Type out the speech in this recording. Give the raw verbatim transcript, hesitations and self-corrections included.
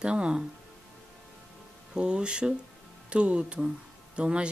Então, ó, puxo tudo, dou uma